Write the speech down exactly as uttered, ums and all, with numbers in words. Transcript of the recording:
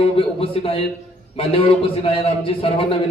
उभे- उपस्थित आहेत, मान्यवर उपस्थित आहेत. आमची सर्वांना.